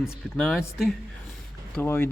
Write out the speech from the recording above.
15. То.